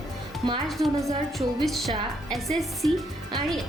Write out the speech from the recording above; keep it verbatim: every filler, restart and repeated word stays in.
मार्च दोन हजार चोवीसच्या S S C आणि.